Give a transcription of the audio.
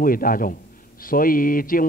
会大众，所以经。